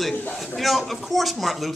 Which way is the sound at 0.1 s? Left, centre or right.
Left.